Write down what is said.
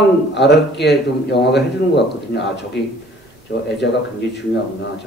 알았게 좀 영화가 해주는 것 같거든요. 아, 저기 저 애자가 굉장히 중요하구나.